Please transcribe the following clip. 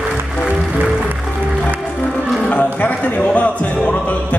Charaktery vo válce, ono to,